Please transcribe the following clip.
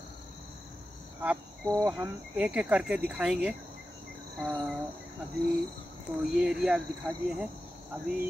आपको हम एक एक करके दिखाएंगे। अभी तो ये एरिया दिखा दिए हैं। अभी।